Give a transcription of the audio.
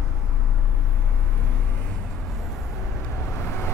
(no speech)